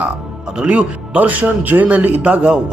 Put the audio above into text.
ಅದರಲ್ಲಿಯೂ ದರ್ಶನ್ ಜೈಲಿನಲ್ಲಿ ಇದ್ದಾಗ.